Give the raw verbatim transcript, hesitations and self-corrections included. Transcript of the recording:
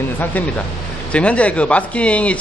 있는 상태입니다. 지금 현재 그 마스킹이.